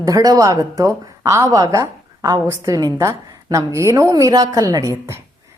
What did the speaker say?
ದೃಢವಾಗುತ್ತೋ ಆವಾಗ ಆ ವಸ್ತುವಿನಿಂದ ನಮಗೇನೋ ಮಿರಾಕಲ್ ನಡೆಯುತ್ತೆ.